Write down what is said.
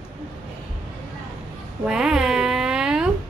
Wow!